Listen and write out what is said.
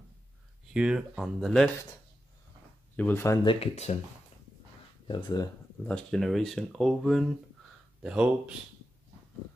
Here on the left you will find the kitchen. You have the last generation oven, the hobs.